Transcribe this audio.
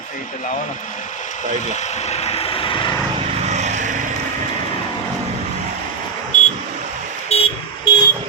इथे लावा ना. साईडला.